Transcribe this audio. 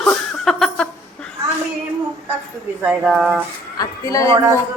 आम्ही मूग टाकतो भिजायला. आत्तीला. मोडाचं.